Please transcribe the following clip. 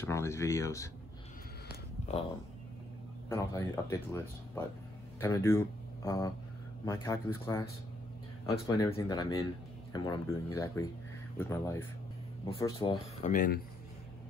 On all these videos. And also I need to update the list, but time to do my calculus class. I'll explain everything that I'm in and what I'm doing exactly with my life. Well, first of all, I'm in